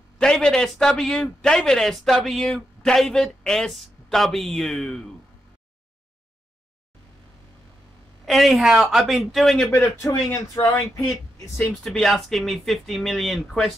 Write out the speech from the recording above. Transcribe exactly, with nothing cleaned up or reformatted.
David S W, David S W, David S W. Anyhow, I've been doing a bit of toing and throwing. Pete seems to be asking me fifty million questions.